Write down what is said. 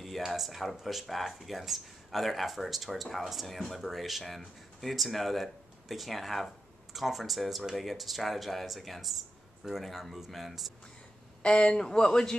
BDS, how to push back against other efforts towards Palestinian liberation. They need to know that they can't have conferences where they get to strategize against ruining our movements. And what would you